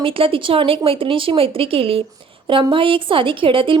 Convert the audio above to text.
अमितला तिच्या अनेक मैत्रिणींशी मैत्री केली. रंभा ही एक साधी खेड्यातील.